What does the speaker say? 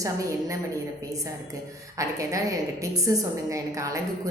என்ன பண்ணிடுற ஃபேஸாக இருக்குது. அதுக்கு ஏதாவது எனக்கு டிப்ஸு சொல்லுங்கள். எனக்கு அழகு.